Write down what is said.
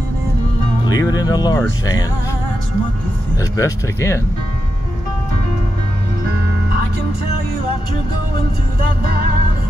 Leave it in the Lord's hands as best I can. I can tell you after going through that valley.